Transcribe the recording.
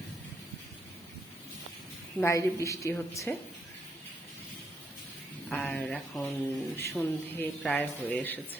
বাইরে বৃষ্টি হচ্ছে আর এখন সন্ধে প্রায় হয়ে এসেছে।